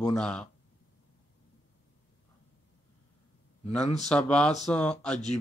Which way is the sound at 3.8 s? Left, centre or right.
Centre.